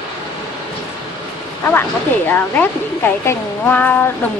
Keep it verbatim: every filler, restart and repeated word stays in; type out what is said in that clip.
Các bạn có thể ghép những cái cành hoa đồng.